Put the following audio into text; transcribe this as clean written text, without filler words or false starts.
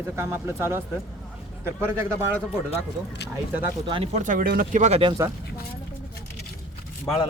काम आपलं चालू असतं. तर परत एकदा बाळाचा फोटो दाखवतो, आईचा दाखवतो आणि पुढचा व्हिडिओ नक्की बघा त्यांचा बाळाला.